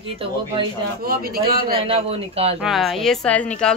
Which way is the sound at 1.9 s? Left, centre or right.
Right.